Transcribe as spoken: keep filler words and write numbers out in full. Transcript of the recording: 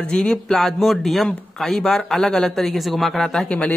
परजीवी प्लाज्मोडियम कई बार अलग अलग तरीके से घुमा कर आता है कि मलेरिया।